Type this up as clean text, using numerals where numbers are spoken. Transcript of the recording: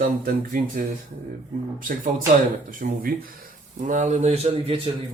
Tam ten gwint przekształcają, jak to się mówi. No ale no jeżeli wiecie i